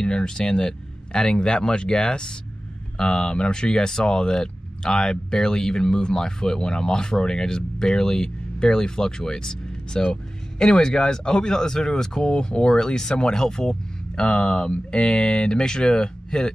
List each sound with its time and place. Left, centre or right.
0.0 s speech: left